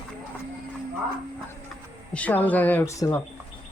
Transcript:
বিশাল জায়গায় উঠছিলাম।